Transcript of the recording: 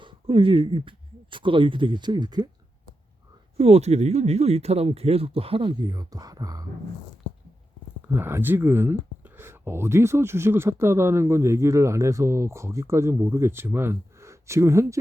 그럼 이제 주가가 이렇게 되겠죠? 이렇게? 그럼 어떻게 돼? 이거 이탈하면 계속 또 하락이에요. 또 하락. 아직은 어디서 주식을 샀다라는 건 얘기를 안 해서 거기까지는 모르겠지만 지금 현재.